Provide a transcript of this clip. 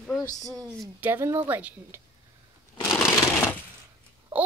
Versus Devin the Legend.